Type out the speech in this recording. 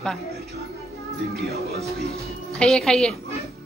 खाइए खाइए।